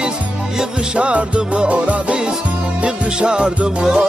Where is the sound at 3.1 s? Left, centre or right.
Right.